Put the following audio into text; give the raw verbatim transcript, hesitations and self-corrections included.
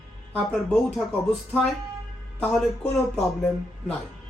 আপনার বউ থাকা অবস্থায়, তাহলে কোনো প্রবলেম নাই।